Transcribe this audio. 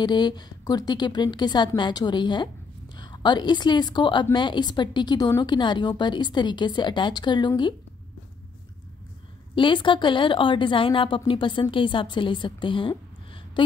मेरे कुर्ती के प्रिंट के साथ मैच हो रही है। और इस लेस को अब मैं इस पट्टी की दोनों किनारियों पर इस तरीके से अटैच कर लूँगी। लेस का कलर और डिज़ाइन आप अपनी पसंद के हिसाब से ले सकते हैं। तो।